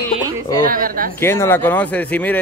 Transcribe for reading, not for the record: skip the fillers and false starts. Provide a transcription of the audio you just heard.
Sí, la verdad. ¿Quién no la conoce? Sí, mire.